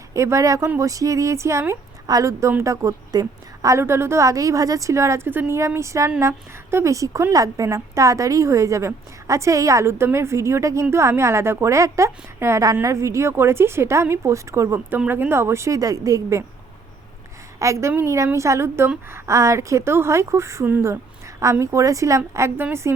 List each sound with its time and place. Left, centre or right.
0.1 s a woman's voice: right
14.8 s a woman's voice: right
17.6 s a woman's voice: right